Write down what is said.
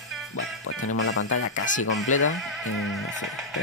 Bueno, pues tenemos la pantalla casi completa. En